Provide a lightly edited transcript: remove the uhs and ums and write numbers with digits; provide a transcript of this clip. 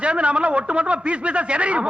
சேர்ந்து நாமெல்லாம் ஒட்டுமொத்தமா பீஸ் பீஸா செதறி.